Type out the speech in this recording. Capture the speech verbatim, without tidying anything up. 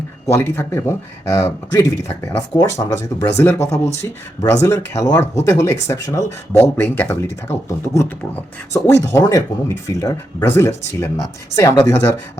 Quality থাকবে এবং creativity থাকবে। And of course, আমরা যেহেতু ব্রাজিলের কথা বলছি, ব্রাজিলের খেলোয়াড় হতে হলে এক্সেপশনাল বল প্লেয়িং ক্যাপাবিলিটি থাকা অত্যন্ত গুরুত্বপূর্ণ। সো ওই ধরনের কোনো মিডফিল্ডার ব্রাজিলের ছিলেন না। সে আমরা দুই হাজার।